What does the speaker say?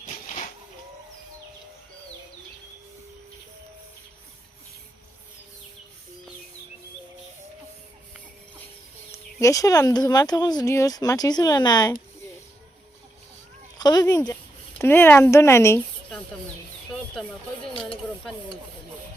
গ্যাসও রান্ধো, তোমার তখন মাটির চুলা নাই। কতদিন তুমি রান্ধো নানি? রান্তাম না, সব তোমার কয়দিন মানে গরম পানি বন্ধ।